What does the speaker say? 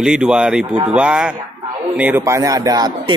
Juli 2002. Ini rupanya ada tim.